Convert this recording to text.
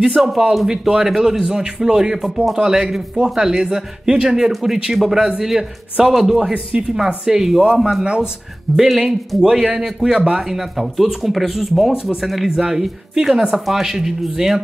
De São Paulo, Vitória, Belo Horizonte, Floripa, Porto Alegre, Fortaleza, Rio de Janeiro, Curitiba, Brasília, Salvador, Recife, Maceió, Manaus, Belém, Goiânia, Cuiabá e Natal. Todos com preços bons, se você analisar aí, fica nessa faixa de 200,